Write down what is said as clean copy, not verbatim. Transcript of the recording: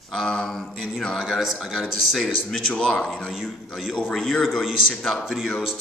And you know, I gotta just say this, Mitchell R. You know, you over a year ago, you sent out videos.